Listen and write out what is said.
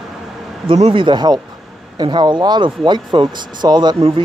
The movie The Help, and how a lot of white folks saw that movie.